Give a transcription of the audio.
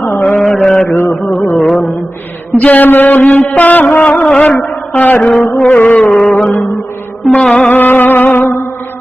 আরোহণ, যেমন পাহাড় আরোহণ মা।